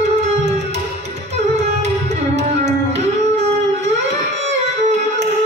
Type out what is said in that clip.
(no speech)